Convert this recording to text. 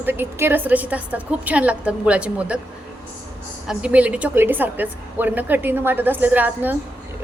मोदक इतके रसरशीत असतात, खूप छान लागतात गुळाचे मोदक, अगदी मेलडी चॉकलेटीसारखंच. वरनं कठीण वाटत असलं तर आतनं.